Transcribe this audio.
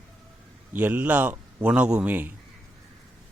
எல்லா உணவுமே.